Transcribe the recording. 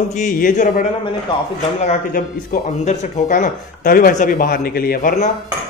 कि ये जो रबड़ है ना, मैंने काफी दम लगा के जब इसको अंदर से ठोका ना तभी भाई साहब ये बाहर निकली है, वरना।